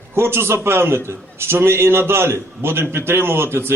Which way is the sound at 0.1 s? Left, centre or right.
Right.